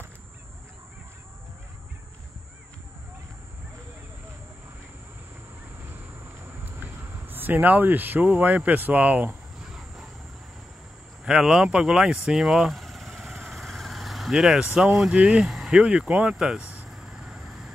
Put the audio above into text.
Sinal de chuva, hein, pessoal? Relâmpago lá em cima, ó. Direção de Rio de Contas.